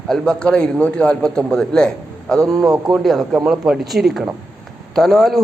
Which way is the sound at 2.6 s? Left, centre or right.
Right.